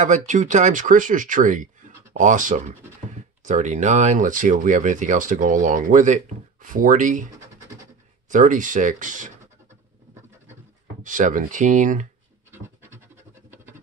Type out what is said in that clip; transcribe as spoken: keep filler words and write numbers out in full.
Have a two times Christmas tree. Awesome. thirty-nine. Let's see if we have anything else to go along with it. forty, thirty-six, seventeen,